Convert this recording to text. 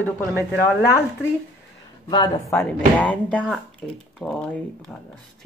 Dopo lo metterò all'altri, vado a fare merenda e poi vado a